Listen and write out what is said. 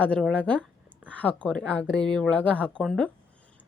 ಅದ್ರೊಳಗೆ ಹಾಕೋರಿ. ಆ ಗ್ರೇವಿ ಒಳಗೆ ಹಾಕ್ಕೊಂಡು.